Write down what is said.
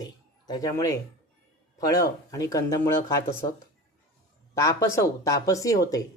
त्याच्यामुळे फळं आणि कंदमुळं खात असत. तापसौ, तापसी होते.